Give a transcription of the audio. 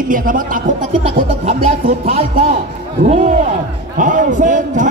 เบียดกันมาต่างคนต่างคิดต่างคนต่างทำและสุดท้ายก็ รั่วเข้าเส้นชัย